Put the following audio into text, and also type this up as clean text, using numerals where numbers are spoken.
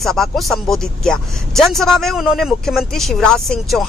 सभा को संबोधित किया। जनसभा में उन्होंने मुख्यमंत्री शिवराज सिंह चौहान।